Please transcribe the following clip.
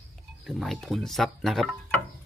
หรือไม้พูนทรัพย์นะครับ